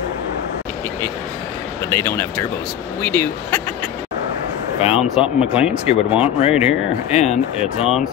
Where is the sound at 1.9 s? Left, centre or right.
Centre.